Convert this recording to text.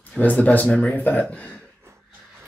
Who has the best memory of that?